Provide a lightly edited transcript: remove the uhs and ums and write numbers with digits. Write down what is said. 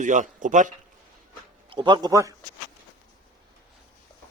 Gel kopar. Kopar kopar.